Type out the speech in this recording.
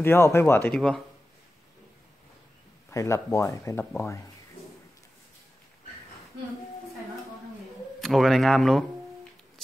เดี๋ยวเอาไผวาดได้ดีกว่า ไผลับบอยไผลับบอย โอ้กันในงามรู้。